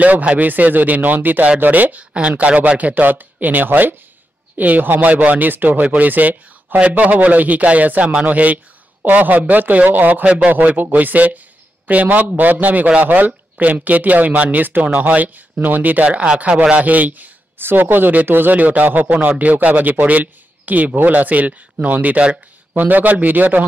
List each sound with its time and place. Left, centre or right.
0.0 s a man's voice: right
2.1 s a man's voice: right
13.0 s a man's voice: right
16.1 s speech: right
16.7 s a man's voice: right
17.6 s speech: right
18.6 s a man's voice: right
19.2 s a man's voice: right